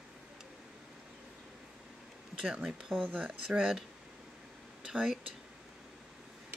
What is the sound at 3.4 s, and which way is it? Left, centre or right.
Speech, centre.